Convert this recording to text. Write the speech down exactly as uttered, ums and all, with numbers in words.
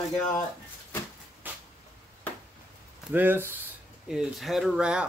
I got. This is header wrap.